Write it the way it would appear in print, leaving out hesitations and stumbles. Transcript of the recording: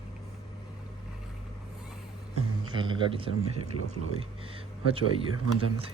એટલે ગાડી રમે છે એકલો એકલો ભાઈ, હચવાઈ ગયો, વાંધો નથી.